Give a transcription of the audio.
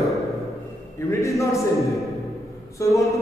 Unit is not changing. So we want to